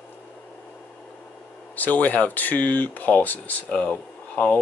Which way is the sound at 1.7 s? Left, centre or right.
Left.